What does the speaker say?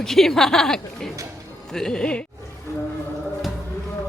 ขี้มาก